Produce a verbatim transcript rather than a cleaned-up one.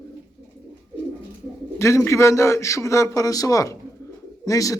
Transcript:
Dedim ki bende şu kadar parası var. Neyse.